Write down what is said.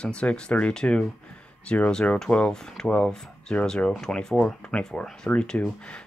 And 6, 32, 0, 0, 12, 12, 0, 0, 24, 24, 32,